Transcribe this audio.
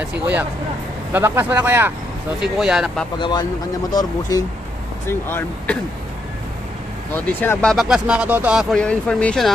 Si Kuya. Babaklas pala, Kuya. So si Kuya, nagpapagawa ng kanyang motor, bushing, kasi yung arm. So di siya nagbabaklas, mga katoto, for your information.